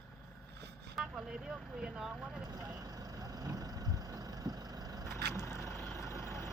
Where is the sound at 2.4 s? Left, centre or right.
Right.